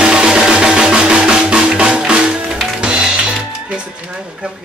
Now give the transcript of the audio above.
เพลงสุดท้ายของค่ำคื